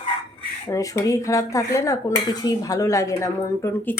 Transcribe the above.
মানে শরীর খারাপ থাকলে না কোনো কিছুই ভালো লাগে না, মন টন।